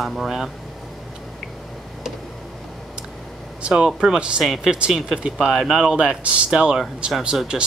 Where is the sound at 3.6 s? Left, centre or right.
Centre.